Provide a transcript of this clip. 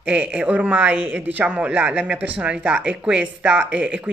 E ormai diciamo la mia personalità è questa e quindi.